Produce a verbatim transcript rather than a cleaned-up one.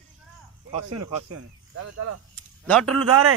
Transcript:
ଖସିବନି, ଖସିବନି। ଚାଲ ଚାଲ। ଧର ଟୁଲୁ, ଧରେ।